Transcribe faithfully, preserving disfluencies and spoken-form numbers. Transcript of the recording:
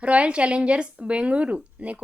Royal challengers बेंगळुरूने.